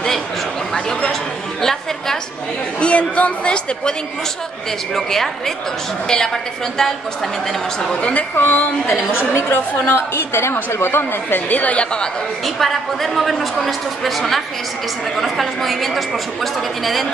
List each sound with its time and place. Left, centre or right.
0.7 s speech: centre
1.6 s a sound: centre
2.8 s a woman's voice: left
4.9 s a woman's voice: centre
7.9 s a woman's voice: left
12.4 s a woman's voice: centre